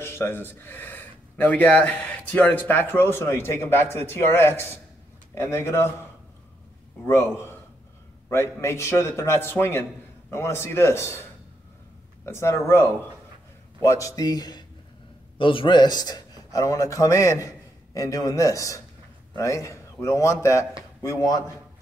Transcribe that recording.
Exercises. Now we got TRX back row, so now you take them back to the TRX and they're gonna row, right? Make sure that they're not swinging. I don't wanna see this. That's not a row. Watch those wrists. I don't wanna come in and doing this, right? We don't want that. We want